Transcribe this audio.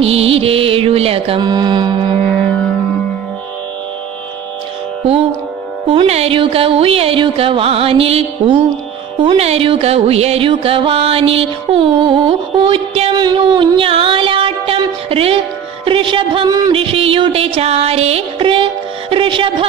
ഈരേഴുലകം. ഉ ഉണരുക ഉയരുക വാനിൽ, ഉ ഉണരുക ഉയരുക വാനിൽ, ഊ ഊറ്റം ഊഞ്ഞാലാട്ടം, ഋ ഋഷഭം ഋഷിയുടെ ചാരേ, ഋ ഋഷഭം.